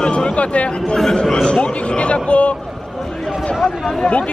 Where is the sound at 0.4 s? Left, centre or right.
Left.